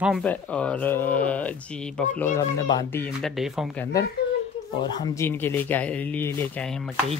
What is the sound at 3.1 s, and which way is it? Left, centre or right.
Speech, centre.